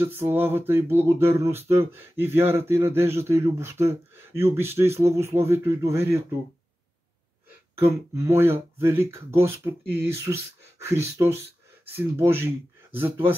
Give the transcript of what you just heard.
Славата и благодарността, и вярата, и надеждата, и любовта, и обичта, и славословието, и доверието към моя велик Господ Иисус Христос, Син Божий. Затова